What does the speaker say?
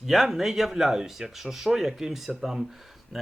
Я не являюсь, якщо що, якимось там.